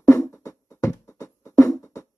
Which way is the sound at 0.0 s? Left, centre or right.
Left.